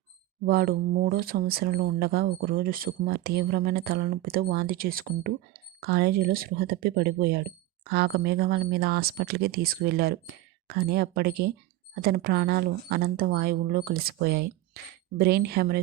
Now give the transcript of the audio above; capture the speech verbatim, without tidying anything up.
వాడు మూడో సంవత్సరంలో ఉండగా ఒకరోజు సుకుమార్ తీవ్రమైన తలనొప్పితో వాంతి చేసుకుంటూ కాలేజీలో స్పృహ తప్పి పడిపోయాడు. ఆగమేఘాల మీద హాస్పిటల్కి తీసుకువెళ్ళారు. కానీ అప్పటికే అతని ప్రాణాలు అనంత వాయువుల్లో కలిసిపోయాయి. Brain haemorrhage.